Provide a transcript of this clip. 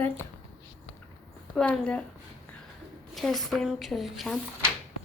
Evet. Ben de testlerimi çözeceğim.